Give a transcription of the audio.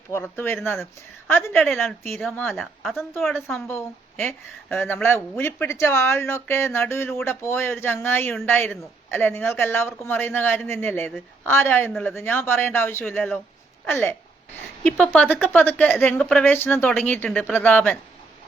പുറത്തു വരുന്നതാണ്. അതിന്റെ ഇടയിലാണ് തിരമാല. അതെന്തുവാണ് സംഭവം? നമ്മളെ ഊരിപ്പിടിച്ച വാളിനൊക്കെ നടുവിലൂടെ പോയ ഒരു ചങ്ങായി ഉണ്ടായിരുന്നു അല്ലെ? നിങ്ങൾക്ക് എല്ലാവർക്കും അറിയുന്ന കാര്യം തന്നെയല്ലേ ഇത്? ആരാ എന്നുള്ളത് ഞാൻ പറയേണ്ട ആവശ്യമില്ലല്ലോ അല്ലേ? ഇപ്പൊ പതുക്കെ പതുക്കെ രംഗപ്രവേശനം തുടങ്ങിയിട്ടുണ്ട് പ്രതാപൻ.